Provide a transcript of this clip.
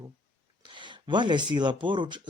Валя сіла поруч.